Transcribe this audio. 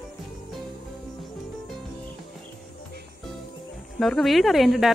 അവർക്ക് വീടറിയാം, എന്റെ.